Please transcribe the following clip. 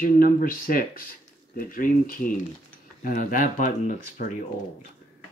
Number 6, the Dream Team. Now that button looks pretty old.